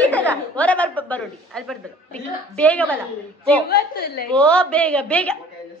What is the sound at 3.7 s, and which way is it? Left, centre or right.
Speech, left.